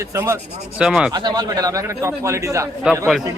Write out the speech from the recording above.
चमक. चमक. असा माल भेटेल आपल्याकडे टॉप क्वालिटीचा. Top quality.